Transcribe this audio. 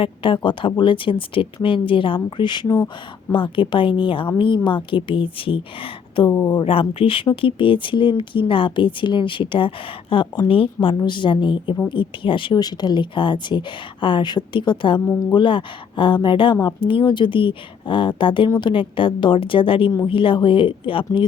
একটা কথা বলেছেন, স্টেটমেন্ট, যে রামকৃষ্ণ মাকে পায়নি, আমি মাকে পেয়েছি। তো রামকৃষ্ণ কি পেয়েছিলেন কি না পেয়েছিলেন সেটা অনেক মানুষ জানে এবং ইতিহাসেও সেটা লেখা আছে। আর সত্যি কথা মঙ্গলা ম্যাডাম, আপনিও যদি তাদের মতন একটা দরজাদারি মহিলা হয়ে আপনি।